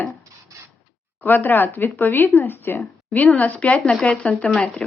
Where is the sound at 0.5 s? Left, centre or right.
Right.